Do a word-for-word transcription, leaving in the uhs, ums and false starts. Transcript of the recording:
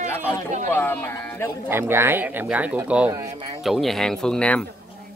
Em gái, em gái của cô, chủ nhà hàng Phương Nam.